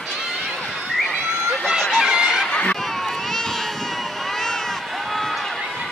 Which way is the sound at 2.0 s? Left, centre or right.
Centre.